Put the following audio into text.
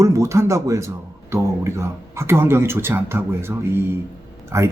뭘 못한다고 해서 또 우리가 학교 환경이 좋지 않다고 해서 이 아이들.